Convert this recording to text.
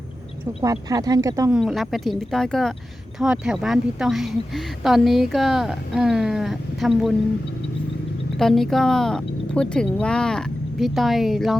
ทุกวัดพระท่านก็ต้องรับกฐินพี่ต้อยก็ทอดแถวบ้านพี่ต้อย ตอนนี้ก็ ทำบุญ ตอนนี้ก็พูดถึงว่าพี่ต้อยร้อง